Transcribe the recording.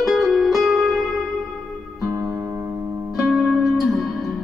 (no speech)